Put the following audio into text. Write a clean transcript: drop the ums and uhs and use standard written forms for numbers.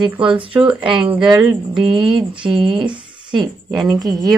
Equals to angle DGC, यानी कि ये।